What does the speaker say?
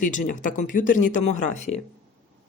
Дослідженнях та комп'ютерній томографії.